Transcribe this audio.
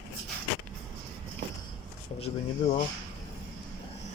Tak żeby nie było.